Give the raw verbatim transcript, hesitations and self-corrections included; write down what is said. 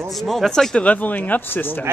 That's like the leveling up system.